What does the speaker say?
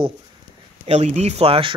LED flasher.